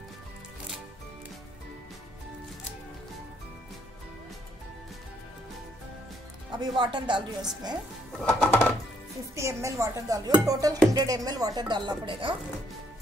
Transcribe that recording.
अभी वाटर डाल रही हूँ इसमें, 50 ml water डाल रही हूँ। Total 100 ml water डालना पड़ेगा।